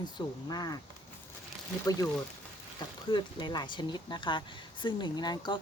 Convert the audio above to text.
สูงมาก มีประโยชน์กับพืชหลาย ๆ ชนิดนะคะ ซึ่งหนึ่งในนั้นก็